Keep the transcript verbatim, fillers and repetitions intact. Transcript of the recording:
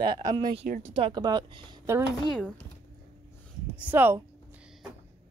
That I'm here to talk about the review. So,